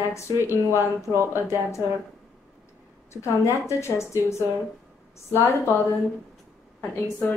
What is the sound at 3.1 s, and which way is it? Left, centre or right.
A woman's voice, left.